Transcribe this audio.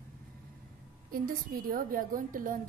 In this video, we are going to learn